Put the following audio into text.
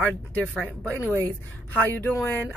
Are different. But anyways, how you doing?